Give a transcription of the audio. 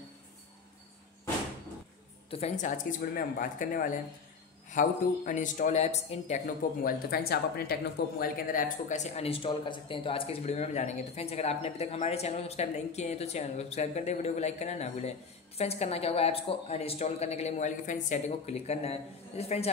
तो फ्रेंड्स आज की इस वीडियो में हम बात करने वाले हैं how to uninstall apps in Tecno Pop mobile. तो फ्रेंड्स आप अपने Tecno Pop mobile के अंदर ऐप्स को कैसे अनइंस्टॉल कर सकते हैं, तो आज के इस वीडियो में हम जानेंगे। तो फ्रेंड्स अगर आपने अभी तक हमारे चैनल को सब्सक्राइब नहीं किए हैं तो चैनल को सब्सक्राइब कर दे, वीडियो को लाइक करना ना भूलें। तो फ्रेंड्स करना क्या होगा, ऐप्स को अनइंस्टॉल करने के लिए मोबाइल की फ्रेंड्स सेटिंग को क्लिक करना है। तो फ्रेंड्स।